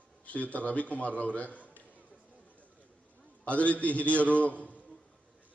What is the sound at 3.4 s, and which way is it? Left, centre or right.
A man's voice, left.